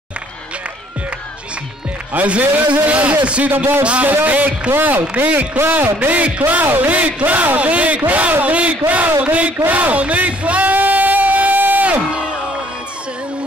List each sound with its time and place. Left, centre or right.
2.1 s speech: right
3.4 s a man's voice: right
4.0 s a man's voice: right
4.6 s a man's voice: right
6.5 s a man's voice: right
7.0 s speech: right
9.7 s a sound: right
12.1 s crowd: right